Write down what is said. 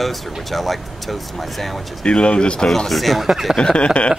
Toaster, which I like to toast my sandwiches. He loves his I was on a toaster. sandwich kick.